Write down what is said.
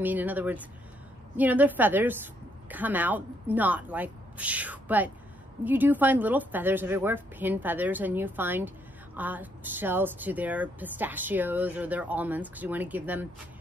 Mean, in other words, you know, their feathers come out, not like, but you do find little feathers everywhere, pin feathers, and you find shells to their pistachios or their almonds because you want to give them